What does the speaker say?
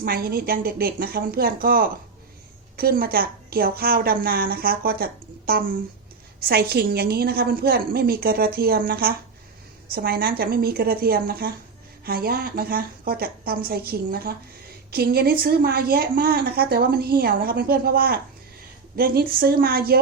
สมัยยายนิดยังเด็ก ๆ นะคะเพื่อนๆก็ ขึ้นมาจากเกี่ยวข้าวดำนานะคะ ก็จะตำ ใส่ขิงอย่างนี้นะคะเพื่อนๆไม่มีกระเทียมนะคะ สมัยนั้นจะไม่มีกระเทียมนะคะ หายากนะคะ ก็จะตำใส่ขิงนะคะ ขิงยายนิดซื้อมาแยะมากนะคะ แต่ว่ามันเหี่ยวนะคะเพื่อนๆเพราะว่า ยายนิดซื้อมาเยอะ